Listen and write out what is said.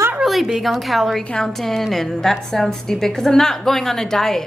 Not really big on calorie counting, and that sounds stupid because I'm not going on a diet.